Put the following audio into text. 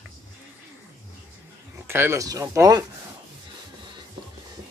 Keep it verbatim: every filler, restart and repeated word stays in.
Okay, let's jump on.